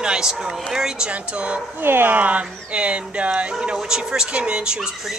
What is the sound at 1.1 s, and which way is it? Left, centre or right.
Speech, right.